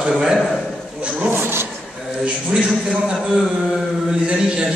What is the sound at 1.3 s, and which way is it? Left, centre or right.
Speech, right.